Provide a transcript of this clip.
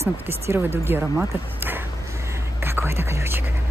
Потестировать другие ароматы. Какой-то ключик.